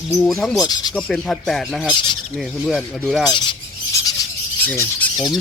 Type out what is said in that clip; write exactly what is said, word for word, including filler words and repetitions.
Blue ทั้งหมดก็เป็นพันแปดนะครับ นี่เพื่อนๆมาดูได้ นี่ผม